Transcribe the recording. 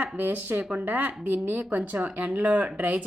Waste చేయకుండా దీన్ని కొంచెం ఎండలో డ్రై.